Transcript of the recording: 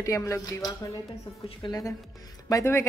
हम लोग दीवा कर लेते हैं, सब कुछ कर लेते हैं। By the way.